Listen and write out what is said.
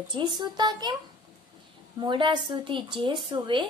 હજી સૂતા કેમ? મોડા સુધી જે સૂવે.